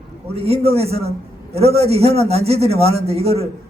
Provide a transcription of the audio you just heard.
우리 인동에서는 여러 가지 현안 난제들이 많은데 이거를